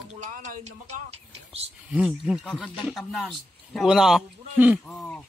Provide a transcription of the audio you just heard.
Kagandang tamnan. Una. Oh.